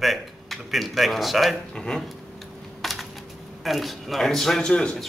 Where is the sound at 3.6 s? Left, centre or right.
Centre.